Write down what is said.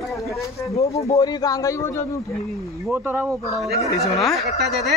वो बोरी कहाँ गई, वो जो भी उठाई हुई वो तो रहा, वो पड़ा हुआ। सुना।